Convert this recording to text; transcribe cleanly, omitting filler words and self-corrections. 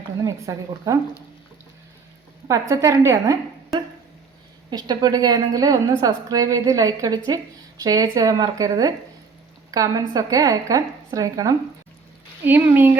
ഒന്ന് മിക്സാക്കി കൊടുക്കാം. പച്ചത്തരണ്ടിയാണ്. ഇഷ്ടപ്പെടുകയാണെങ്കിൽ ഒന്ന് സബ്സ്ക്രൈബ് ചെയ്ത് ലൈക്ക് അടിച്ച് ഷെയർ ചെയ്യാൻ മറക്കരുത്. കമൻസൊക്കെ അയക്കാൻ ശ്രമിക്കണം. ഈ മീൻ.